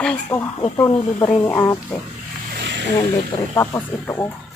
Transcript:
Guys, oh, ito nilibre ni ate. Ayan, libre. Tapos ito, oh.